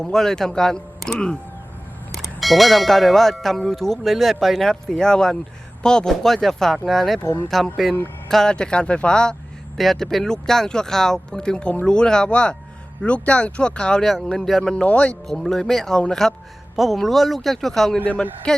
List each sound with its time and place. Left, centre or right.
0.0 s speech: centre
14.8 s speech: centre
15.3 s speech: centre
18.0 s speech: centre